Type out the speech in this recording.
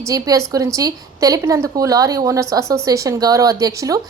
GPS గురించి తెలిపినందుకు lorry owners association గౌరవ అధ్యక్షులు.